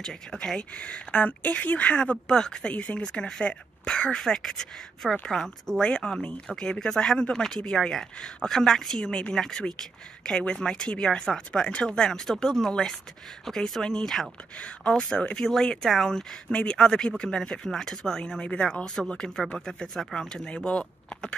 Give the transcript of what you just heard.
Okay, if you have a book that you think is going to fit perfect for a prompt, lay it on me, okay, because I haven't built my TBR yet. I'll come back to you maybe next week, okay, with my TBR thoughts, but until then I'm still building the list, okay, so I need help. Also, if you lay it down, maybe other people can benefit from that as well. You know, maybe they're also looking for a book that fits that prompt and they will